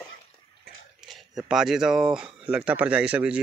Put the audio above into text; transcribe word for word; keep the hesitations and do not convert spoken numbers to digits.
ये पाजी तो लगता पर जाई सभी जी।